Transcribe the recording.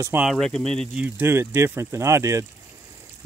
That's why I recommended you do it different than I did.